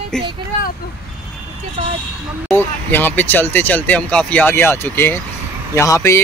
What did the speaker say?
देख रहे हो आप? उसके बाद मम्मी तो यहाँ पे चलते चलते हम काफ़ी आगे आ चुके हैं। यहाँ पे।